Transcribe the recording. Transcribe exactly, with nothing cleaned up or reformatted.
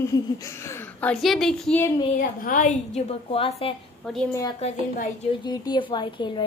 और ये देखिए मेरा भाई जो बकवास है, और ये मेरा कजिन भाई जो G T A five खेल रहा है।